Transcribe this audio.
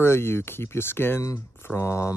You keep your skin from